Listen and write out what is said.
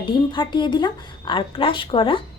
ডিম ফাটিয়ে দিলাম আর ক্রাশ করা।